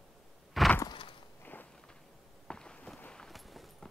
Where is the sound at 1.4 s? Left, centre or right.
Left.